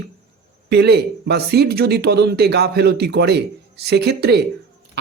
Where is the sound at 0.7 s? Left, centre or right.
Right.